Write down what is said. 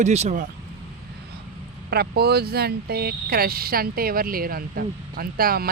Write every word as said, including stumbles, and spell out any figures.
చేసావా? ప్రపోజ్ అంటే, క్రష్ అంటే ఎవరు లేరు అంత అంత.